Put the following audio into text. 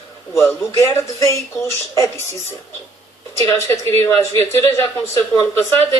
O aluguer de veículos é desse exemplo. Tivemos que adquirir mais viaturas, já começou pelo ano passado.